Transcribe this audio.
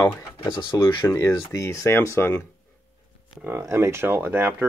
As a solution is the Samsung MHL adapter.